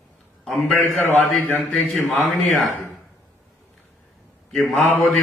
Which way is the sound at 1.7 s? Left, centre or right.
Centre.